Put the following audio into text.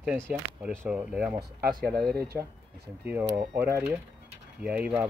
Por eso le damos hacia la derecha en sentido horario y ahí va.